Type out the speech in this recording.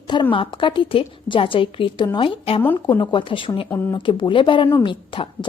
মিথ্যার মাপকাঠিতে যাচাইকৃত নয় এমন কোনো কথা শুনে অন্যকে বলে বেড়ানো মিথ্যা।